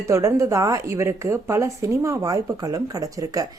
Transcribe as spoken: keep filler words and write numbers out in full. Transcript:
தொடர்ந்துதான் இவருக்கு பல சினிமா வாய்ப்புகளும் கிடைச்சிருக்கு.